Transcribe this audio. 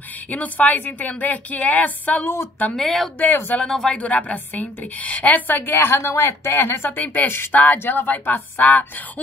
E nos faz entender que essa luta, meu Deus, ela não vai durar para sempre. Essa guerra não é eterna, essa tempestade, ela vai passar.